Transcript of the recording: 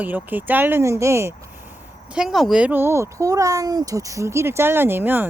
이렇게 자르는데 생각 외로 토란 저 줄기를 잘라내면.